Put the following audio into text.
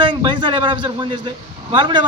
Bhainsa labour officer phone చేస్తే వాళ్ళు కూడా.